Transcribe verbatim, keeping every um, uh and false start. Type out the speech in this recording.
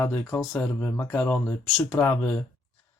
Konserwy, makarony, przyprawy.